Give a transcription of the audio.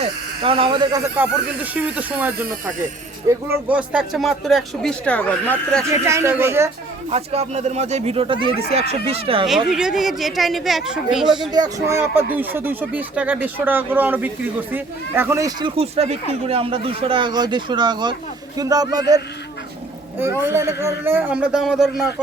কারণ আমাদের কাছে কাপড় কিন্তু সীমিত সময়ের জন্য থাকে। এগুলোর গজ থাকছে মাত্র 120 টাকা গজ, মাত্র 120 টাকা গজে আজকে আপনাদের মাঝে এই ভিডিওটা দিয়ে দিচ্ছি 120 টাকা গজ। এই ভিডিও থেকে যেটাই নেবে 120। এগুলো কিন্তু এক সময় আপনার 200, 220 টাকা, 150 টাকা করে আমরা বিক্রি করছি। এখন স্টিল খুচরা বিক্রি করি আমরা 200 টাকা গজ, 150 টাকা গজ। কিন্তু আপনাদের এই অনলাইনের কারণে আমরা দামাদর না।